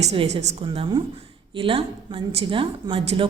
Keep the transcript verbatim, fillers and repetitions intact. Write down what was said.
వేసేసుకుందాము. ఇలా మంచిగా మధ్యలో.